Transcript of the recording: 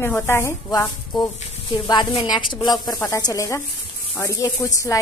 में होता है वो आपको फिर बाद में नेक्स्ट ब्लॉग पर पता चलेगा। और ये कुछ।